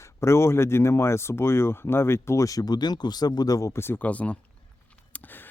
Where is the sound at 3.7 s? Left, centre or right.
Left.